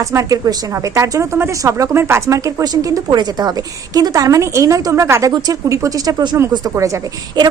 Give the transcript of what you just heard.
মার্কের কোয়েশ্চেন হবে। তার জন্য তোমাদের সব রকমের 5 মার্কের কোয়েশ্চেন কিন্তু পড়ে যেতে হবে। কিন্তু তার মানে এই নয় তোমরা গাদাগুচ্ছের 20-25টা প্রশ্ন মুখস্থ করে যাবে।